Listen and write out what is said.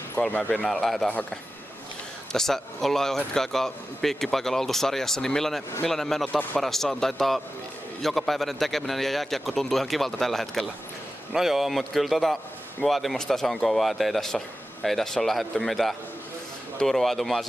Kolmeen pinnaan lähdetään hakemaan. Tässä ollaan jo hetken aikaa piikkipaikalla oltu sarjassa, niin millainen meno Tapparassa on? Taitaa jokapäiväinen tekeminen ja jääkiekko tuntuu ihan kivalta tällä hetkellä. No joo, mutta kyllä vaatimustaso on kova, että ei tässä ole lähdetty mitään turvautumaan.